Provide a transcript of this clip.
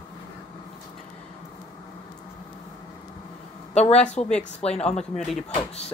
The rest will be explained on the community post.